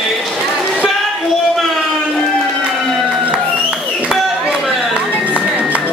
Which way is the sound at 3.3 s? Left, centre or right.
Right.